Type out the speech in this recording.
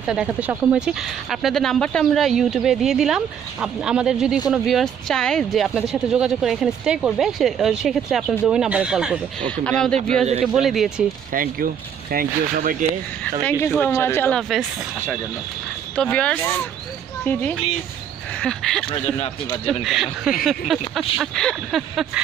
দেখাতে সক্ষম হয়েছি। আপনাদের নাম্বারটা আমরা ইউটিউবে দিয়ে দিলাম। আমাদের যদি কোনো ভিউয়ার্স চায় যে আপনাদের সাথে যোগাযোগ করে এখানে স্টে করবে, সেক্ষেত্রে আপনাদের ওই নাম্বারে কল করবে। আমি আমাদের ভিউয়ার্সদেরকে বলে দিয়েছি। Thank you, thank you সবাইকে। Thank you so much, আল্লাহ হাফেজ। আসার জন্য। তো ভিউয়ার্স, জি জি প্লিজ, আপনার জন্য আপনি বাদ যাবেন কেন?